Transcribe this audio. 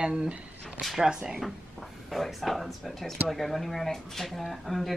Dressing for like salads, but it tastes really good when you marinate chicken in it. I'm gonna do